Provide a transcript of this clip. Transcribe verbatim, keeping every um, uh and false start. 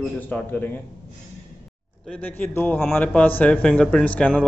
Video start करेंगे। तो ये देखिए दो हमारे पास है फिंगरप्रिंट स्कैनर।